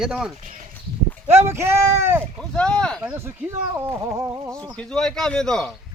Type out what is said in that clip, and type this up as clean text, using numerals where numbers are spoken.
એ તમારે. એ મખે. શું છે? તમે સુખી છો? ઓહો. સુખી જ હોય કામ એ તો.